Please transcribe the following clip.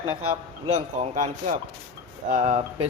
นะครับ เรื่องของการเคลือบ เป็น